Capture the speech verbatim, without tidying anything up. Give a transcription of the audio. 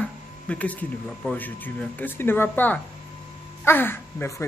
Mais qu'est-ce qui ne va pas aujourd'hui même? Qu'est-ce qui ne va pas? Ah, mes frères.